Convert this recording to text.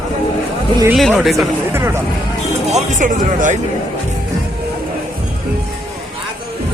ಇಲ್ಲಿ ಇಲ್ಲಿ ನೋಡಿ. ಇದು ನೋಡ, ಬಾಲ್ ಬಿಸಾಡುದು ನೋಡ ಇಲ್ಲಿ.